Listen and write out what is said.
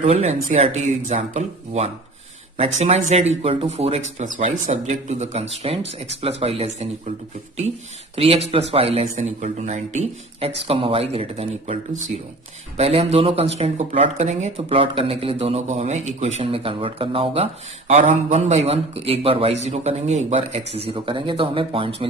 12 NCERT example 1. Maximize z equal to 4x plus y subject to the constraints x plus y less than equal to 50, 3x plus y less than equal to 90, x comma y greater than equal to 0. पहले हम दोनों constraint को plot करेंगे, तो plot करने के लिए दोनों को हमें इक्वेशन में कन्वर्ट करना होगा और हम one by one एक बार y 0 करेंगे, एक बार x 0 करेंगे, तो हमें पॉइंट्स मिल।